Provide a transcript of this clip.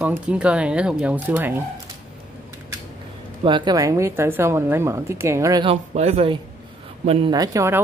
Con chiến cơ này nó thuộc dòng siêu hạng. Và các bạn biết tại sao mình lại mở cái càng ở đây không? Bởi vì mình đã cho đấu.